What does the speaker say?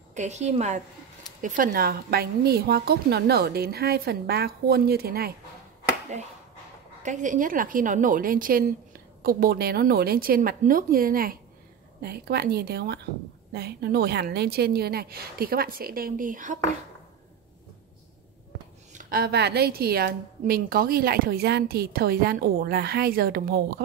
Cái khi mà cái phần bánh mì hoa cúc nó nở đến 2/3 khuôn như thế này. Đây, cách dễ nhất là khi nó nổi lên trên cục bột này, nó nổi lên trên mặt nước như thế này. Đấy, các bạn nhìn thấy không ạ? Đấy, nó nổi hẳn lên trên như thế này thì các bạn sẽ đem đi hấp nhé. Và đây thì mình có ghi lại thời gian, thì thời gian ủ là 2 giờ đồng hồ.